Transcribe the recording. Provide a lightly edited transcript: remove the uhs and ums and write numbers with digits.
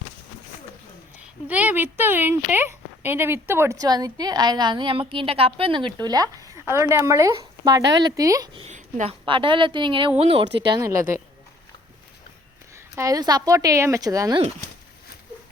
ഇത് വിത്ത് വീണിട്ട് ഇതിന്റെ വിത്ത് പൊടിച്ച് വന്നിട്ട് ആയതാണ്. നമുക്ക് ഇതിന്റെ കപ്പയൊന്നും കിട്ടൂല. അതുകൊണ്ട് നമ്മൾ പടവലത്തിന് ഇങ്ങനെ ഊന്ന് കൊടുത്തിട്ടാണുള്ളത്. അതായത് സപ്പോർട്ട് ചെയ്യാൻ വെച്ചതാണ്.